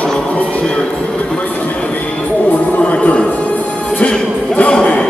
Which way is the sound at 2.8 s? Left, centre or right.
Left.